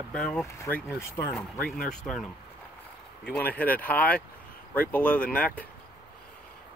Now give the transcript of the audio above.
Barrel right in your sternum, right in their sternum. You want to hit it high, right below the neck.